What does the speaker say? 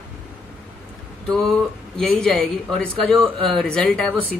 तो यही जाएगी। और इसका जो रिजल्ट है वो सीधा।